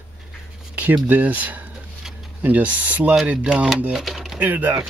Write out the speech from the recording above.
Keep this and just slide it down the air duct.